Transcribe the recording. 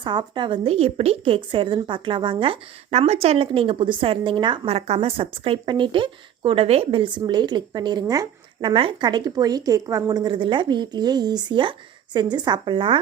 சாஃப்டாக வந்து எப்படி கேக் செய்கிறதுன்னு பார்க்கலாம் வாங்க. நம்ம சேனலுக்கு நீங்கள் புதுசாக இருந்தீங்கன்னா மறக்காமல் சப்ஸ்கிரைப் பண்ணிவிட்டு கூடவே பெல் சிம்பிளையே கிளிக் பண்ணிடுங்க. நம்ம கடைக்கு போய் கேக் வாங்கணுங்கிறதுல வீட்லேயே ஈஸியாக செஞ்சு சாப்பிட்லாம்.